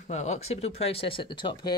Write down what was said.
Well, occipital process at the top here.